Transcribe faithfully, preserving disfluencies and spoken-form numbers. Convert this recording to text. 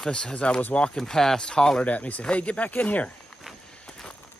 As I was walking past, hollered at me, said, hey, get back in here.